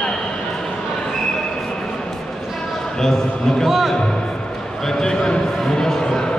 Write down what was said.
Раз на ковре. Котякин, Мурашов.